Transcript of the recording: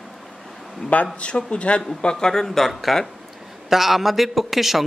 বাহ্য পূজার উপকরণ দরকার, তা আমাদের পক্ষে।